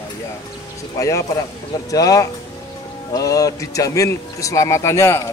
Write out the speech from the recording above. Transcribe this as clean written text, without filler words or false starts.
Ya, supaya para pekerja dijamin keselamatannya.